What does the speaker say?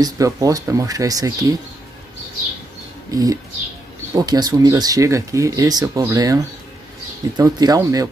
De propósito para mostrar isso aqui. E um pouquinho as formigas chegam aqui, esse é o problema. Então tirar o mel.